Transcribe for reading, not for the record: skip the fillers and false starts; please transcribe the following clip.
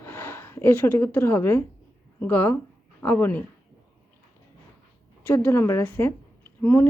এর সঠিক উত্তর হবে গ, অবনী। 14 নম্বর আছে, মুনি।